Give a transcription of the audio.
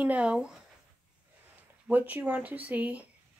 Know what you want to see.